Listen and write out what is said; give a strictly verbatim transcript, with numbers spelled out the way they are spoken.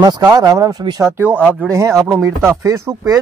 नमस्कार, राम राम सभी साथियों, आप जुड़े हैं आपनो मीरता फेसबुक पेज।